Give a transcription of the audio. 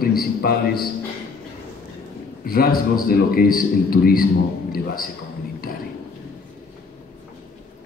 Principales rasgos de lo que es el turismo de base comunitaria.